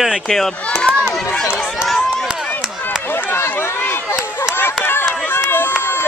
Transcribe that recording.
Doing it, Caleb.